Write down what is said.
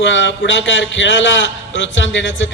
पुढाकार, खेळाला प्रोत्साहन देण्याचं.